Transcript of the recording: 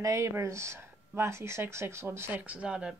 Neighbours, Massey 6616 is on a.